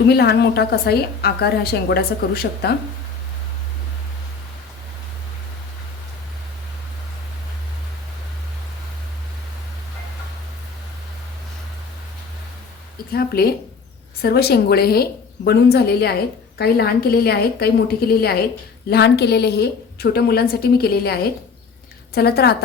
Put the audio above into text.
तुम्ही लहान मोठा कसाही आकार ह्या शेंगोळ्याचा करू शकता. इथे आपले सर्व शेंगोळे हे बनवून झालेले आहेत. काही लहान केलेले आहेत, काही मोठे केलेले आहेत. लहान केलेले हे छोट्या मुलांसाठी मी केलेले आहेत. चला तर आता.